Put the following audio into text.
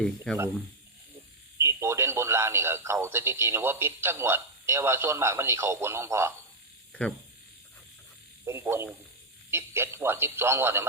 ครับผม ที่ตัวเด่นบนรางนี่ก็เข้าสถิตินี่ว่าผิดจักงวด แต่ว่าส่วนมากมันสิเข้าบนของพ่อ ครับ เป็นบน 11 งวด 12 งวดเนี่ย